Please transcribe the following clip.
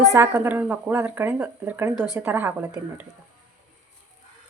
ಸಾಕಂದ್ರೆ ನನ್ನ ಮಕ್ಕಳು ಅದ್ರ ಕಡೆಯಿಂದ ದೋಸೆ ಥರ ಹಾಕೊಲತ್ತೀನಿ ನೋಡ್ರಿ ಇದು.